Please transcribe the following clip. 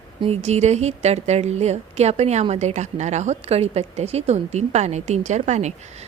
आणि जिरंही तडतडलं की आपण यामध्ये टाकणार आहोत कढीपत्त्याची 2-3 पाने, 3-4 पाने.